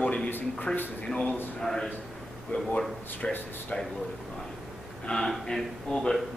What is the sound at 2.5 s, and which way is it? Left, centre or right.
Speech, left.